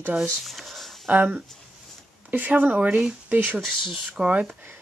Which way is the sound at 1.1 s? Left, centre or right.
Right.